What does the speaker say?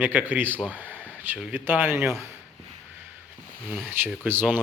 М'яке крісло чи в вітальню, чи в якусь зону.